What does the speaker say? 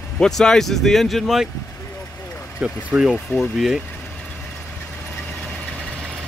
What size is the engine, Mike? 304. It's got the 304 V8.